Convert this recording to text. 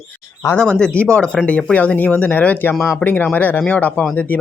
அதை வந்து தீபாவோட ஃப்ரெண்டு எப்படியாவது நீ வந்து நிறைவேற்றியாமா அப்படிங்கிற மாதிரி ரம்யாவோட அப்பா வந்து தீபா.